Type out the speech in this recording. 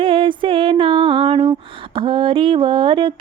સે નાણું હરિવર.